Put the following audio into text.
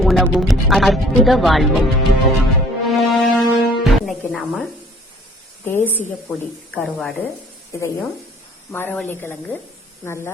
உணவும் அற்புத வாழ்வும். இன்னைக்கு நாம தேசிய பொடி கருவாடு இதையும் மரவள்ளி கிழங்கு நல்லா.